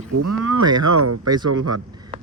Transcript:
คุ้มให้เฮาไปส่งฮอด